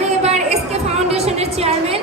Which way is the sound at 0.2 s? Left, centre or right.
Centre.